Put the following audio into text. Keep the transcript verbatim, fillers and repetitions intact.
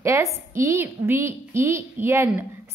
S E V E N.